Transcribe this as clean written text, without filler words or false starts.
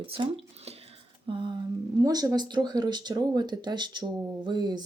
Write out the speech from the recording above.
Може вас трохи розчаровувати те, що ви